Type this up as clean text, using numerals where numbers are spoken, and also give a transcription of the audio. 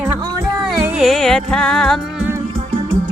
เฮาได้ทำ